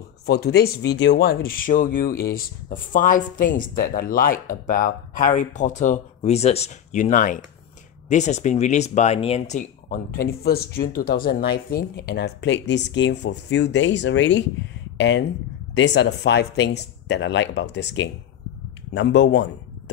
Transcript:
For today's video, what I'm going to show you is the 5 things that I like about Harry Potter Wizards Unite. This has been released by Niantic on 21st June 2019, and I've played this game for a few days already, and these are the 5 things that I like about this game. Number 1, the